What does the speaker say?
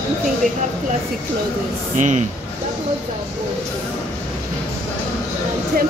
I think they have classic clothes. The clothes are good. And 10.